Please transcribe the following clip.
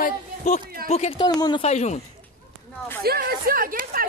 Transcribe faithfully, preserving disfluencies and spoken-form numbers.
Por, por que, que todo mundo não faz junto? Se, se alguém faz.